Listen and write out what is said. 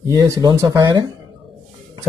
ये सिलोन सफ़ायर है।